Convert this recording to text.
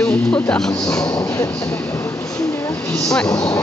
Bon, trop tard. Ouais.